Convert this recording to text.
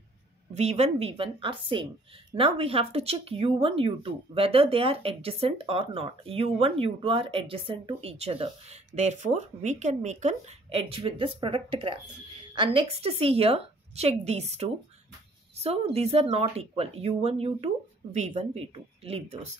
V1, V1 are same. Now we have to check U1, U2, whether they are adjacent or not. U1, U2 are adjacent to each other. Therefore, we can make an edge with this product graph. And next, see here, check these two. So these are not equal. U1, U2, V1, V2. Leave those.